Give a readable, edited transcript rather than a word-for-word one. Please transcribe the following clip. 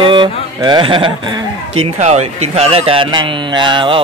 ກິນເຂົ້າ ກິນເຂົ້າແລ້ວກໍນັ່ງເວົ້